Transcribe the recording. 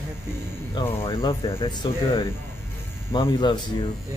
Happy. Oh, I love that. That's so good. Mommy loves you.